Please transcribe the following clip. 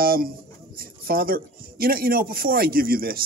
Father, you know, before I give you this,